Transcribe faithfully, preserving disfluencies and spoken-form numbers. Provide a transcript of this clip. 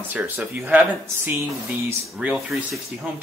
Downstairs. So if you haven't seen these Real three sixty home